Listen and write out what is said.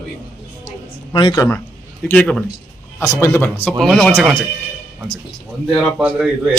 Madam, ಈ ಕಡೆ madam, ಈ ಕಡೆ ಬನ್ನಿ. ಸ್ವಲ್ಪ ಹಿಂದೆ ಬನ್ನಿ ಸ್ವಲ್ಪ. ಒಂದು second, ಒಂದು ಸೆಕೆಂಡ್, ಒಂದು ಸೆಕೆಂಡ್. ಒಂದೇನಪ್ಪ ಅಂದ್ರೆ ಇದು.